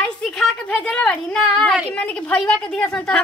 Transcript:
आई सिखा के भेजले बाड़ी ना कि मैंने कि भईवा के दिया सन।